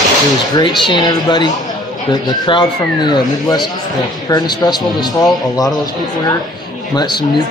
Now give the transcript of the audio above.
It was great seeing everybody. The crowd from the Midwest Preparedness Festival this fall, a lot of those people here. Met some new